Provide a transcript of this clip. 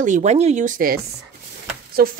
When you use this, so